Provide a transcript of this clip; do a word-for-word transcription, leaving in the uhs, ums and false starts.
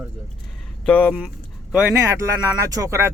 તો કોઈ નહીં, આટલા નાના છોકરા.